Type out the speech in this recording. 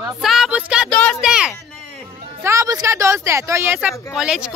सब उसका दोस्त है, सब उसका दोस्त है। तो ये सब कॉलेज।